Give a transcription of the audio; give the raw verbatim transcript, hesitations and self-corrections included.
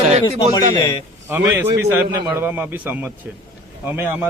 વ્યક્તિ બોલતા નહીં. અમે એસપી સાહેબને મળવામાં બી સહમત છે. અમે આમાં.